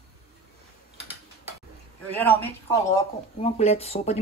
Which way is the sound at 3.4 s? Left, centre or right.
Centre.